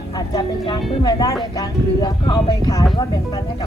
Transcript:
อาจจะเป็นการเพิ่มรายได้โดยการเหลือก็เอาไปขายหรือว่าแบ่งปันให้กับ